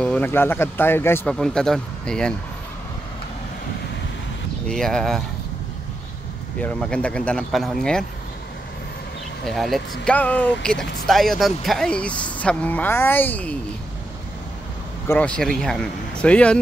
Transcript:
So naglalakad tayo guys papunta doon. Ayan. Kaya, pero maganda-ganda ng panahon ngayon. Kaya let's go! Kita-kits tayo doon guys sa may groceryhan. So yan.